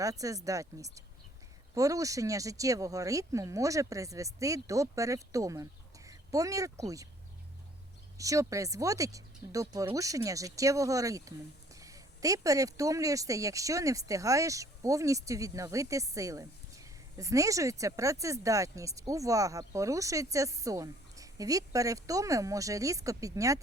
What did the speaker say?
Працездатність. Порушення життєвого ритму може призвести до перевтоми. Поміркуй, що призводить до порушення життєвого ритму. Ти перевтомлюєшся, якщо не встигаєш повністю відновити сили. Знижується працездатність, увага, порушується сон. Від перевтоми може різко підняти.